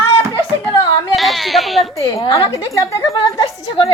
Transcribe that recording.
আপনি আসছেন কেন? আমি আগে আসছি কাপড় লাগতে। আমাকে দেখলে আপনার কাপড় লাগতে আসছে ইচ্ছা করে।